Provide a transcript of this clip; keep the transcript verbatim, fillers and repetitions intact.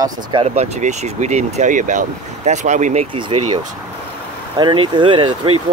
That's got a bunch of issues we didn't tell you about. That's why we make these videos. Underneath the hood has a three point.